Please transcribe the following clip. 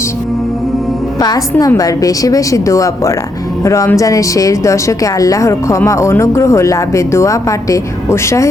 5 নম্বর, বেশি বেশি দোয়া পড়া। রমজানের শেষ দশকে আল্লাহর ক্ষমা অনুগ্রহ লাভে দোয়া পাঠে উৎসাহিত।